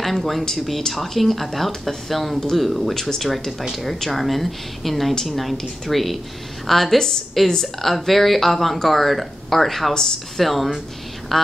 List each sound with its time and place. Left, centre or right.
0.0 s speech: centre